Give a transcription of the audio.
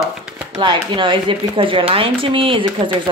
Like, you know, is it because you're lying to me? Is it because there's a